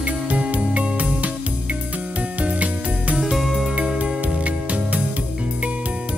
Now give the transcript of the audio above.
(no speech)